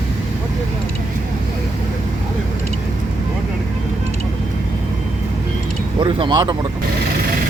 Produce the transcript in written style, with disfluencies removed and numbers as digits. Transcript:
ஒரு நிமிஷம், மாவட்டம் முடக்கம்.